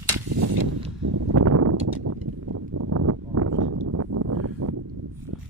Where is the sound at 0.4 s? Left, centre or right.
Right.